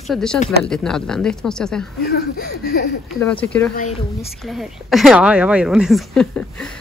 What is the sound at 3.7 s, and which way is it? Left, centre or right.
Speech, left.